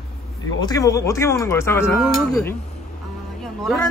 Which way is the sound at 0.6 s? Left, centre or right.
Centre.